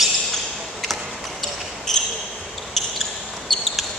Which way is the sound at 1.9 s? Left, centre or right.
Centre.